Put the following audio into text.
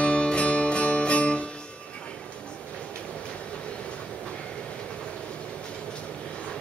(no speech)